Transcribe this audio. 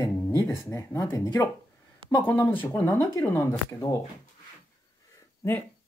7.2ですね。7.2キロ。まあこんなもんでしょう。これ7キロなんですけど、ね。